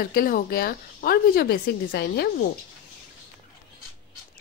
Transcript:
Circle हो गया और भी जो बेसिक डिज़ाइन है वो।